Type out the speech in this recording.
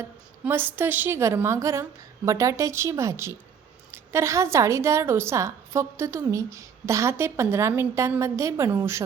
मस्त अशी गरमागरम बटाट्याची भाजी. तर हा जाळीदार डोसा फक्त तुम्ही 10 ते 15 मिनिटांमध्ये बनवू शकता.